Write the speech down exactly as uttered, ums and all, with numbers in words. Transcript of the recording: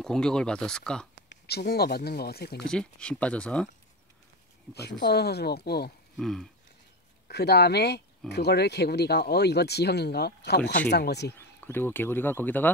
공격을 받았을까? 죽은 거 맞는 거 같아, 그냥. 그지? 힘 빠져서. 힘 빠져서. 힘 빠져서 죽었고. 음. 그 다음에 음. 그거를 개구리가 어 이거 지형인가 하고 그렇지. 감싼 거지. 그리고 개구리가 거기다가.